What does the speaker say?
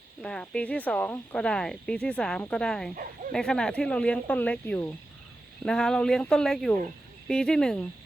นะคะปีที่2ก็ได้ ปีที่3ก็ได้ ในขณะที่เราเลี้ยงต้นเล็กอยู่ นะคะ เราเลี้ยงต้นเล็กอยู่ ปีที่1